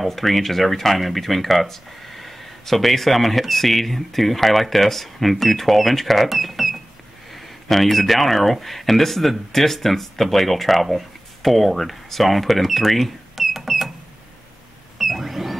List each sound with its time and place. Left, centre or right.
0.0 s speech: centre
15.0 s vehicle: centre